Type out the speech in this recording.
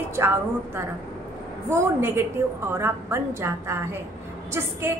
चारों तरफ वो नेगेटिव ऑरा बन जाता है जिसके